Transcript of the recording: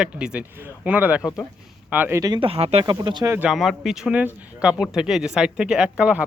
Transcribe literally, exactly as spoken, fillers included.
একটা ডিজাইন, ওনারা দেখাও তো। আর এটা কিন্তু হাতার কাপড় হচ্ছে জামার পিছনের কাপড় থেকে, এই যে সাইড থেকে এক কালার।